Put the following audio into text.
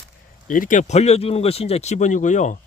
이렇게 벌려주는 것이 이제 기본이고요.